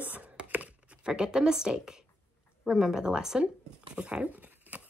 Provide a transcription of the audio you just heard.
Forget the mistake. Remember the lesson, okay?